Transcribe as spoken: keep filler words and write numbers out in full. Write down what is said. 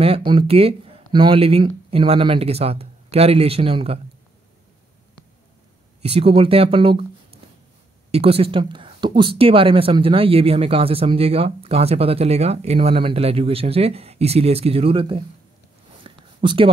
है उनके non living environment के साथ क्या रिलेशन है उनका, इसी को बोलते हैं अपन लोग इकोसिस्टम। तो उसके बारे में समझना, ये भी हमें कहाँ से समझेगा, कहाँ से पता चलेगा, एनवायरमेंटल एजुकेशन से, इसीलिए इसकी ज़रूरत है। उसके बाद।